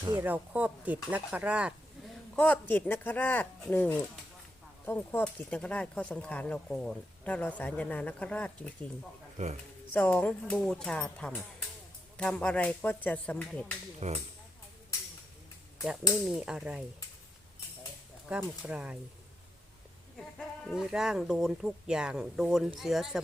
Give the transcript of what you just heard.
ที่เราครอบจิตนคราช ครอบจิตนคราชหนึ่งต้องครอบจิตนคราชเข้าสังขารเราก่อนถ้าเราสารยนานคราชจริง ครับ ๆสองบูชาธรรมทำอะไรก็จะสำเร็จ ครับ จะไม่มีอะไรก้ำกลายมีร่างโดนทุกอย่างโดนเสือส